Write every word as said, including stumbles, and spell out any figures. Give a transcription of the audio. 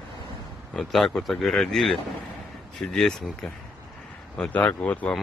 Вот так вот огородили. Чудесненько. Вот так вот ломают.